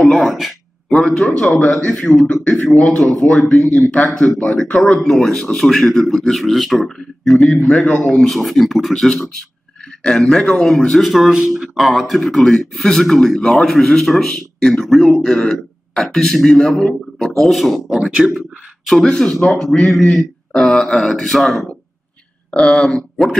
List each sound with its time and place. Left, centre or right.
0.0 s speech: centre
0.9 s a man's voice: centre
5.1 s speech: centre
7.8 s speech: left
8.1 s a man's voice: centre
18.1 s speech: centre
18.9 s a man's voice: centre
19.6 s a man's voice: centre
22.5 s speech: centre